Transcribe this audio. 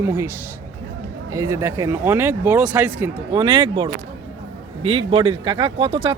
মহিষ। এই যে দেখেন, অনেক বড় সাইজ কিন্তু, অনেক বড়, বিগ বডির। কাকা কত?